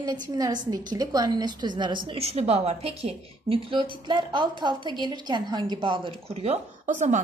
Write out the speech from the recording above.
Timin arasında ikili, guaninle sitozin arasında üçlü bağ var. Peki nükleotitler alt alta gelirken hangi bağları kuruyor? O zaman